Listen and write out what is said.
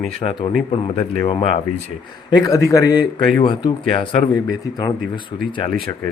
નિષ્ણાતોની પણ મદદ લેવામાં આવી છે. એક અધિકારીએ કહ્યું હતું કે આ સર્વે 2થી 3 દિવસ સુધી ચાલી શકે.